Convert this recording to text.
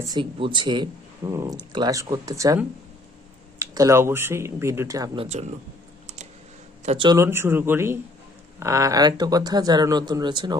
Basic বুঝে class করতে চান, তাহলে অবশ্যই ভিডিওটি আপনার জন্য। তা চলুন শুরু করি। আর আরেকটা কথা, যারা নতুন রয়েছেন।